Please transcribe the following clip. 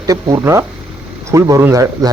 ते पूर्ण फुल भरून.